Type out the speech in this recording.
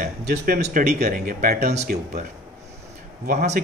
जिस पे हम स्टडी करेंगे पैटर्न्स के ऊपर, वहाँ से।